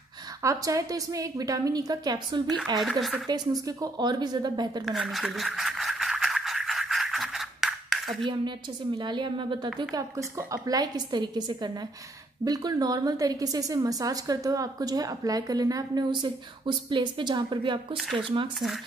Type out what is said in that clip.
आप चाहे तो इसमें एक विटामिन ई का कैप्सूल भी ऐड कर सकते हैं इस नुस्खे को और भी ज़्यादा बेहतर बनाने के लिए। अब ये हमने अच्छे से मिला लिया। अब मैं बताती हूँ कि आपको इसको अप्लाई किस तरीके से करना है। बिल्कुल नॉर्मल तरीके से इसे मसाज करते हुए आपको जो है अप्लाई कर लेना है अपने उस प्लेस पे जहाँ पर भी आपको स्ट्रेच मार्क्स हैं।